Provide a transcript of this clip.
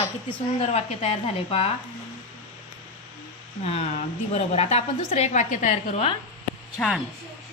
किती सुंदर वाक्य तयार झाले पहा. हा, अगदी बरोबर. आता आपण दुसरं एक वाक्य तयार करू. हा, छान.